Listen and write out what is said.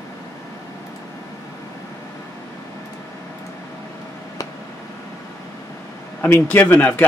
I mean, given I've got